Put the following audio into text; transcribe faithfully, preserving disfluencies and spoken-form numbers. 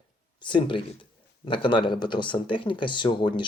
Всім привіт! На каналі Альбатрос Сантехніка сьогодні.